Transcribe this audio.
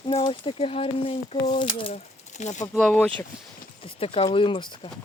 На ось таке гарненьке озеро. На поплавочок. Ось така вимостка.